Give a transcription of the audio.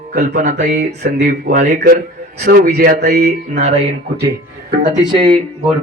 कल्पनाताई संदीप वाळेकर, सौ विजयाताई नारायण कुटे. अतिशय गोड.